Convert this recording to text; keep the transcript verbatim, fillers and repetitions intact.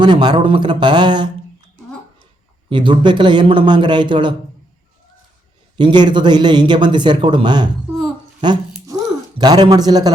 ಮನೆ ಮಾರೋಡು ಮಕ್ಕನಪ್ಪ. ಈ ದುಡ್ಡು ಬೇಕಲ್ಲ, ಏನು ಮಾಡಮ್ಮ ಹಂಗಾರೆ? ಆಯ್ತು ಹೇಳು. ಹಿಂಗೆ ಇರ್ತದ ಇಲ್ಲ, ಹಿಂಗೆ ಬಂದು ಸೇರ್ಕೊಡಮ್ಮ. ಹಾಂ, ಗಾರೆ ಮಾಡಿಸಿಲ್ಲಕಲ್ಲ.